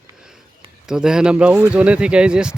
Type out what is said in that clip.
তো দেখেন আমরা ওই জনে থেকে এই যে।